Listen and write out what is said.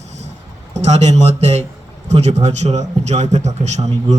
তাদের মধ্যে পূজ্যপাদ জয়পতাকা স্বামী গুরু।